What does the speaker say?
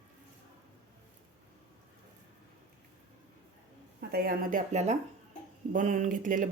आता यामध्ये आपल्याला बनवून घेतलेलं.